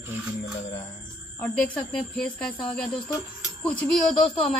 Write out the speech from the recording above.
दिन में लग रहा है। और देख सकते हैं फेस कैसा हो गया दोस्तों। कुछ भी हो दोस्तों, हमारे।